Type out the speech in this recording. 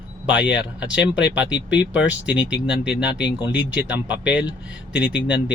buyer. At syempre, pati papers, tinitignan din natin kung legit ang papel, tinitignan din.